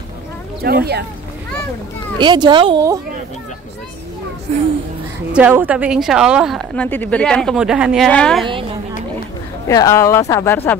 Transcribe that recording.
Jauh ya? Iya jauh. Jauh, tapi insya Allah nanti diberikan kemudahan ya. Ya Allah, sabar, sabar.